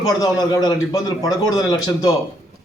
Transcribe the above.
పడుతూ ఉన్నారు కాబట్టి అలాంటి ఇబ్బందులు పడకూడదనే లక్ష్యంతో.